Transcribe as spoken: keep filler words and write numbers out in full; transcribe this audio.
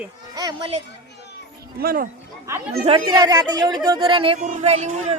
म्हणून झडती रे आता एवढी जोर जोराने हे करून राहिली.